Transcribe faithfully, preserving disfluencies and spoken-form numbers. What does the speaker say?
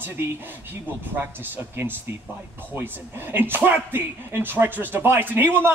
To thee, he will practice against thee by poison, and trap thee in treacherous device, and he will not.